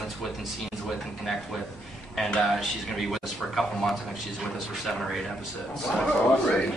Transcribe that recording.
With and scenes with and connect with. And she's going to be with us for a couple months. I think she's with us for 7 or 8 episodes. So. All right.